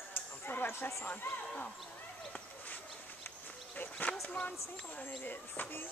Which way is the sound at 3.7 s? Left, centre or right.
Left.